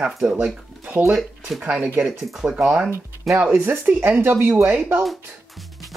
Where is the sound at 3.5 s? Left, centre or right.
Right.